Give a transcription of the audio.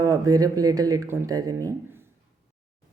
ಬೇರೆ ಪ್ಲೇಟಲ್ಲಿ ಇಟ್ಕೊತಾ ಇದ್ದೀನಿ.